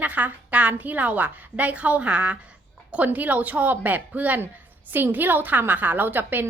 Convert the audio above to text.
นะคะ การที่เราอ่ะได้เข้าหา คนที่เราชอบแบบเพื่อน สิ่งที่เราทำอะค่ะ เราจะเป็น